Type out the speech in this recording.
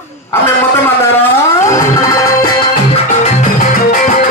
అమ్మే మొత్తం అన్నారా?